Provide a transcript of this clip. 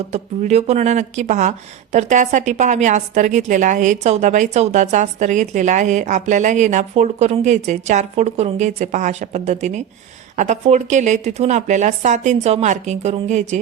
तर व्हिडिओ पूर्ण नक्की पहा. तर त्यासाठी पहा, मी अस्तर घेतलेला आहे, 14 बाय 14चा अस्तर घेतलेला आहे. आपल्याला हे ना फोल्ड करून घ्यायचे, 4 फोल्ड करून घ्यायचे पहा अशा पद्धतीने. आता फोल्ड केले, तिथून आपल्याला 7 इंच मार्किंग करून घ्यायचे.